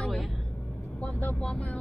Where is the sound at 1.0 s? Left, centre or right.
Left.